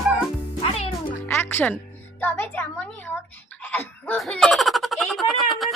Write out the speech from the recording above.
আরে এরকম। অ্যাকশন। তবে যেমনই হোক। এইবারে আমরা।